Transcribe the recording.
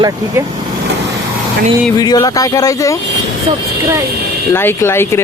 ठीक आहे. आणि व्हिडिओला काय करायचंय? Subscribe. Like, like रे.